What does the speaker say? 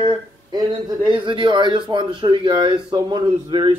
And in today's video, I just wanted to show you guys someone who's very